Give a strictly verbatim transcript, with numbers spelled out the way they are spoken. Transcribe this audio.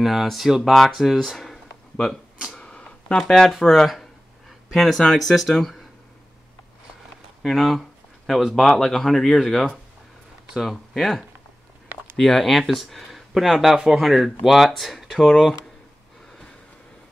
Uh, sealed boxes, but not bad for a Panasonic system, you know, that was bought like a hundred years ago. So yeah, the uh, amp is putting out about four hundred watts total.